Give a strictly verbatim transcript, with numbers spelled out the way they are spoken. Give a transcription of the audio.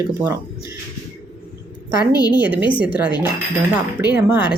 போகிறோம். தண்ணி இனி எதுவுமே சேர்த்துறாதீங்க. இதை வந்து அப்படியே நம்ம அரைச்சி.